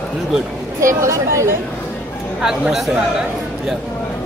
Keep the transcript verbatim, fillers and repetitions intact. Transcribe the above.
This is good. Same question to you. Almost As good as same. Paradise. Yeah.